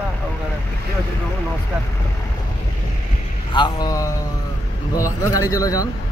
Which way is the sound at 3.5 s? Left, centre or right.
Centre.